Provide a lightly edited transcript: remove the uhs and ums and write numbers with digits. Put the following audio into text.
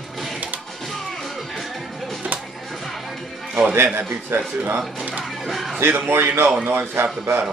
Oh, damn, that beats that too, huh? See, the more you know, knowing's half the battle.